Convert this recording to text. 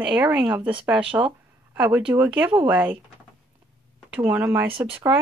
The airing of the special, I would do a giveaway to one of my subscribers.